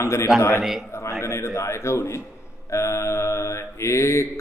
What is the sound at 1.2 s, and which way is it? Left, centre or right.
Mantra, left.